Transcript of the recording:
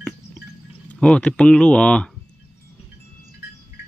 Ô, thế bưng lúa à.